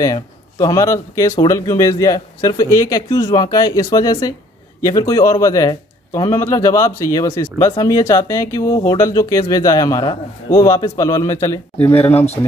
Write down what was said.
हैं। तो हमारा केस होडल क्यों भेज दिया है? सिर्फ एक एक्यूज वहाँ का है इस वजह से, या फिर कोई और वजह है? तो हमें मतलब जवाब चाहिए बस। हम ये चाहते हैं कि वो होडल जो केस भेजा है हमारा वो वापस पलवल में चले। जी, मेरा नाम सुनील।